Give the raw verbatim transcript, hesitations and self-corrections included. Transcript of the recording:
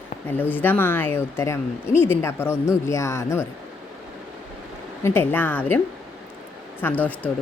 നല്ല ഉചിതമായ ഉത്തരം. ഇനി ഇതിന്റെ അപ്പുറം ഒന്നുമില്ല എന്ന് പറയും. എന്നിട്ട് എല്ലാവരും സന്തോഷത്തോടു.